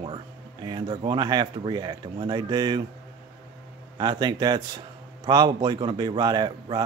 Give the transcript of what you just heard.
And they're going to have to react. And when they do, I think that's probably going to be right